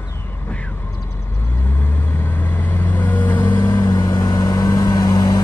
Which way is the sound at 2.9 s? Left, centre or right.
Left.